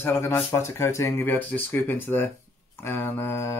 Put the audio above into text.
Have like a nice butter coating. You'll be able to just scoop into there and.